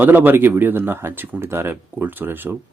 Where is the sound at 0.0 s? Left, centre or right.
Right.